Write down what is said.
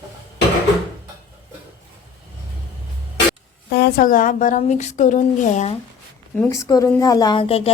आता ह्या सगळा बरा मिक्स करून घ्या. मिक्स करून झाला की.